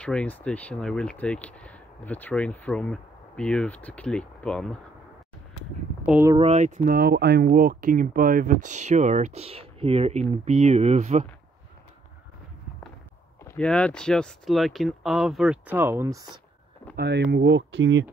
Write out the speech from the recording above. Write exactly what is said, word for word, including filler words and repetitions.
Train station. I will take the train from Bjuv to Klippan. Alright, now I'm walking by the church here in Bjuv. Yeah, just like in other towns, I'm walking.